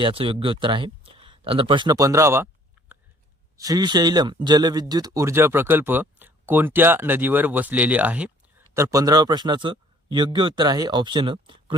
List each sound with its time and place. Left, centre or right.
0.0 s speech: centre
3.6 s speech: centre